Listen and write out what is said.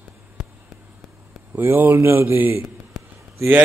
We all know the